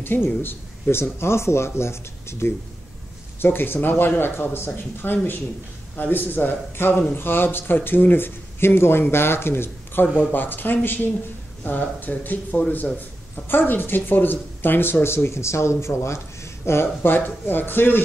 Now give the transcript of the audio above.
Continues, there's an awful lot left to do. So, okay, so now why do I call this section Time Machine? This is a Calvin and Hobbes cartoon of him going back in his cardboard box time machine to take photos of, partly to take photos of dinosaurs so he can sell them for a lot, but clearly